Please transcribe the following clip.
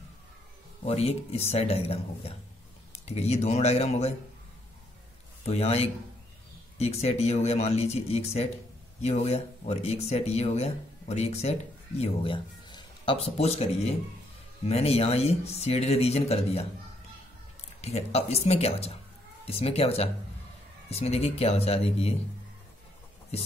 और ये इस साइड डायग्राम हो गया, ठीक है। ये दोनों डायग्राम हो गए। तो यहाँ एक सेट ये हो गया, मान लीजिए एक सेट ये हो गया और एक सेट ये हो गया और एक सेट ये हो गया। अब सपोज करिए मैंने यहाँ ये शेडेड रीजन कर दिया, ठीक है। अब इसमें क्या बचा, इसमें क्या बचा, इसमें देखिए क्या बचा, देखिए। इस